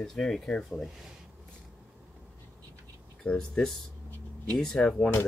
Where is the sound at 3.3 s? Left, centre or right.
Centre.